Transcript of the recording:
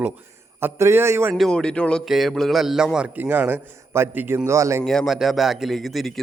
അത്രയേ ഈ വണ്ടി ഓടിയിട്ടുള്ളൂ. കേബിളുകളെല്ലാം വർക്കിംഗ് ആണ്. പറ്റിക്കുന്നതോ അല്ലെങ്കിൽ മറ്റേ ബാക്കിലേക്ക് തിരിക്കുന്നതോ.